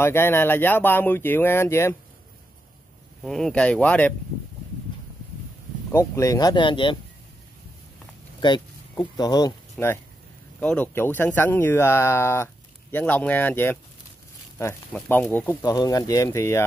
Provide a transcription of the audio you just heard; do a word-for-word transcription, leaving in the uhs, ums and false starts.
Rồi cây này là giá ba mươi triệu nha anh chị em. Ừ, cây quá đẹp, cốt liền hết nha anh chị em. Cây cúc thọ hương này có đột chủ sắn sắn như uh, dáng lông nha anh chị em. Này, mặt bông của cúc thọ hương anh chị em thì.